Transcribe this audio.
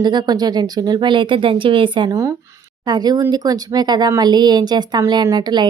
ముందుగా కొంచెం 2 చిన్నులపాయలు అయితే దంచి వేసాను. కర్రీ ఉంది కొంచెమే కదా, మళ్ళీ ఏం చేస్తాంలే అన్నట్టు.